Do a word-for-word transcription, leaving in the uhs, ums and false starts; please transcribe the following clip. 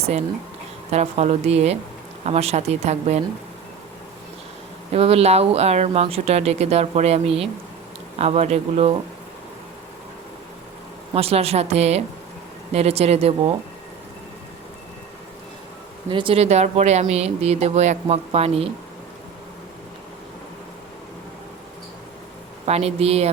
তারা ফলো দিয়ে আমার সাথেই থাকবেন। এভাবে লাউ আর মাংসটা ডেকে দেওয়ার পরে আমি আবার এগুলো মশলার সাথে নেড়ে চেড়ে দেব। নেড়ে চেড়ে দেওয়ার পরে আমি দিয়ে দেব এক মগ পানি। পানি দিয়ে।